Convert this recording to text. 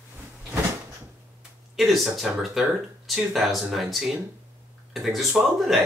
It is September 3rd, 2019, and things are swell today.